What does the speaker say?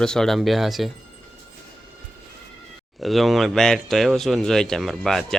રસોડામાં બેહા છે. તો જો હું બહાર તો આવ્યો છું ને, જોઈ કે મારા બા.